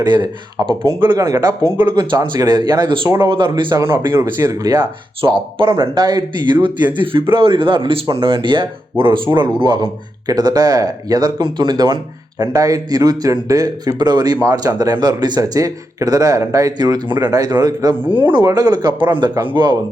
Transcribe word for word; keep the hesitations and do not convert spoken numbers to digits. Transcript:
கிடையாது. அப்போ பொங்கலுக்கானு கேட்டால் பொங்கலுக்கும் சான்ஸ் கிடையாது. ஏன்னா இது சோலோவாக தான் ரிலீஸ் ஆகணும் அப்படிங்கிற ஒரு விஷயம் இருக்கு இல்லையா? ஸோ அப்புறம் ரெண்டாயிரத்தி இருபத்தி அஞ்சு பிப்ரவரியில் தான் ரிலீஸ் பண்ண வேண்டிய ஒரு சூழல் உருவாகும். கிட்டத்தட்ட எதற்கும் துணிந்தவன் ரெண்டாயிரத்தி இருபத்தி ரெண்டு பிப்ரவரி மார்ச் அந்த டைம் தான் ரிலீஸ் ஆச்சு. கிட்டத்தட்ட ரெண்டாயிரத்தி இருபத்தி மூணு, ரெண்டாயிரத்தி நாலு, கிட்டத்தட்ட மூணு வருடங்களுக்கு அப்புறம் இந்த கங்குவா வந்து.